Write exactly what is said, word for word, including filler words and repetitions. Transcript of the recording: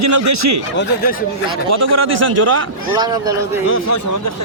Original দেশি কত করে দিচ্ছেন জোড়া?